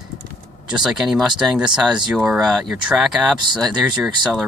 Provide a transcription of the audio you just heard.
Just like any Mustang, this has your track apps. There's your